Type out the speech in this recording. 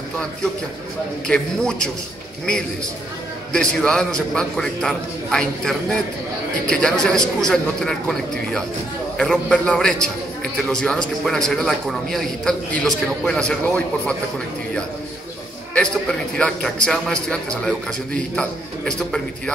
De Antioquia, que muchos miles de ciudadanos se puedan conectar a Internet y que ya no sea excusa el no tener conectividad. Es romper la brecha entre los ciudadanos que pueden acceder a la economía digital y los que no pueden hacerlo hoy por falta de conectividad. Esto permitirá que accedan más estudiantes a la educación digital. Esto permitirá